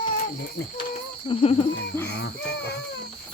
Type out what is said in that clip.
Ni.